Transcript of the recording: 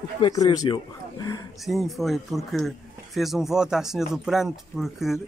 Como é que reagiu? Sim, foi porque fez um voto à Senhora do Pranto, porque